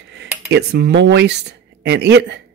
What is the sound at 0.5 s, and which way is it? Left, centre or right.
Speech, right.